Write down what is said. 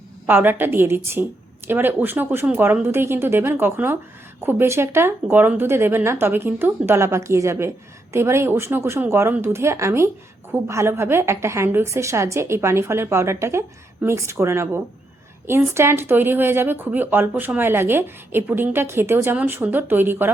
পাউডারটা দিয়ে দিচ্ছি। এবারে উষ্ণ কুসুম গরম দুধেই কিন্তু দেবেন, কখনো খুব বেশি একটা গরম দুধে দেবেন না, তবে কিন্তু দলা পাকিয়ে যাবে। তো এবারে এই উষ্ণ কুসুম গরম দুধে আমি খুব ভালোভাবে একটা হ্যান্ড উইক্সের সাহায্যে এই পানি ফলের পাউডারটাকে মিক্সড করে নেব। ইনস্ট্যান্ট তৈরি হয়ে যাবে, খুবই অল্প সময় লাগে। এই পুডিংটা খেতেও যেমন সুন্দর, তৈরি করা।